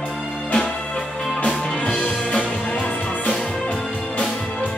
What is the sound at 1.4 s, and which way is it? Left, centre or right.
Music, left.